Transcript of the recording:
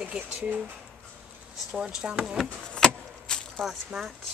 To get to storage down there. Cloth mat.